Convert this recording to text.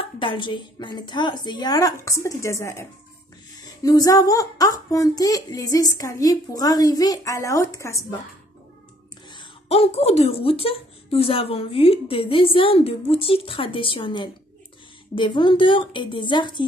D'Alger, معناتها زيارة قصبة الجزائر. Nous avons arpenté les escaliers pour arriver à la Haute Casbah. En cours de route, nous avons vu des dizaines de boutiques traditionnelles, des vendeurs et des artisans.